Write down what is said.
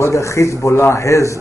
Whether Hezbollah has